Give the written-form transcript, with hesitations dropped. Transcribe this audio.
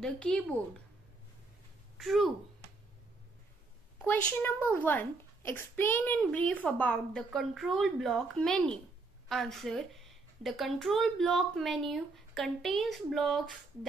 The keyboard. True. Question number 1. Explain in brief about the control block menu. Answer. The control block menu contains blocks.